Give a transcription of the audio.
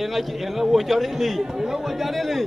Eeŋa wo cɔl ril yiic?